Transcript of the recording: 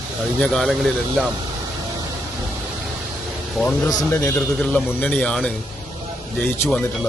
കഴിഞ്ഞ കാലങ്ങളിലെല്ലാം കോൺഗ്രസിന്റെ നേതൃത്വത്തിലുള്ള മുന്നണിയാണ് ജയിച്ചു വന്നിട്ടുള്ളത്.